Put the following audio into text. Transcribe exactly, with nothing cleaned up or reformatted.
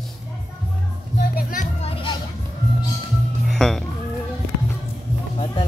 Mata.